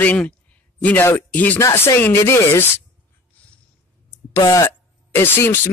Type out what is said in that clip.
You know, he's not saying it is, but it seems to